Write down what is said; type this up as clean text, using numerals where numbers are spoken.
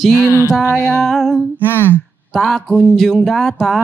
Cinta yang tak kunjung datang.